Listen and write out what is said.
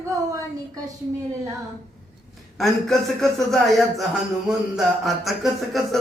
गोवा आणि काश्मीरला. आणि कसं कसं जायचं हनुमंदा, आता कसं कसं.